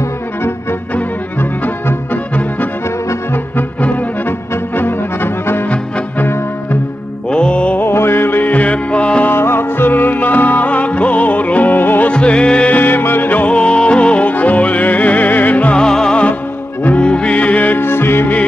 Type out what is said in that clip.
Oj, lijepa Crna Goro, zemljo voljena, uvijek si mi.